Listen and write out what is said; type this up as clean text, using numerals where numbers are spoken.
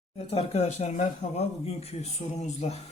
Evet arkadaşlar, merhaba. Bugünkü sorumuzla